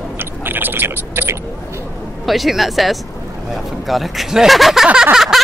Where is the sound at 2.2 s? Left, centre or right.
Centre.